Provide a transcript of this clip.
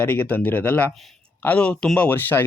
ಜಾರಿಗೆ ತಂದಿರೋದಲ್ಲ, ಅದು ತುಂಬ ವರ್ಷ ಆಗಿದೆ.